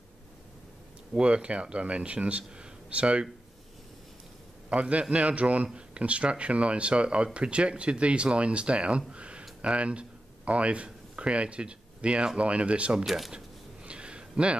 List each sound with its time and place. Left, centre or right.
1.1 s speech: right
4.6 s a man's voice: right
13.0 s speech: centre
13.8 s a sound: right